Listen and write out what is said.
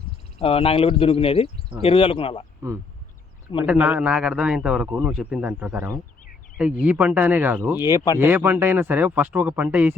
నాగలి పెట్టి దున్నుకునేది, ఎరువు చల్లుకునాల. అంటే నాకు అర్థమైనంత వరకు నువ్వు చెప్పిన దాని ప్రకారం అంటే ఈ పంట అనే కాదు, ఏ పంట ఏ పంట అయినా సరే ఫస్ట్ ఒక పంట వేసిన.